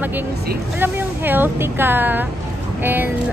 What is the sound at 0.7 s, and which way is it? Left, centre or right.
A woman's voice, centre.